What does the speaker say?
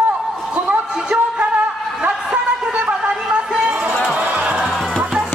この地上からなくさなければなりません。